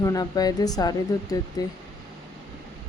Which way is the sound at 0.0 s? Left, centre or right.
Centre.